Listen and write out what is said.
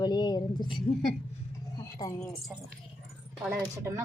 வழியாக எரிஞ்சிருச்சுங்க. தண்ணி வச்சிடலாம். ஒலை வச்சுட்டோம்னா.